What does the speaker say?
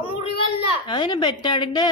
മുറിവല്ല. അതിന് ബെറ്റാഡിന്റെ.